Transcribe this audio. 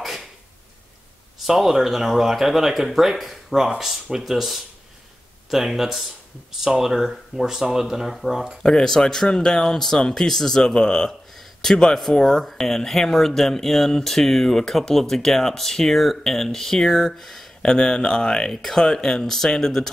Solider than a rock. I bet I could break rocks with this thing that's solider, more solid than a rock. Okay, so I trimmed down some pieces of a 2x4 and hammered them into a couple of the gaps here and here, and then I cut and sanded the